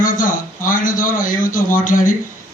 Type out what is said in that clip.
తర్వాత ఆయన ద్వారా ఏమితో మాట్లాడి.